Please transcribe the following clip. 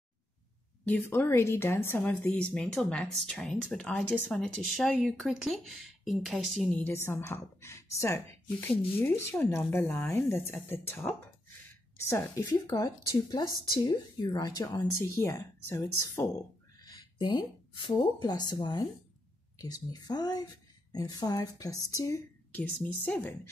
You've already done some of these mental maths trains, but I just wanted to show you quickly in case you needed some help. So you can use your number line that's at the top. So if you've got 2 plus 2, you write your answer here. So it's 4. Then 4 plus 1 gives me 5, and 5 plus 2 gives me 7.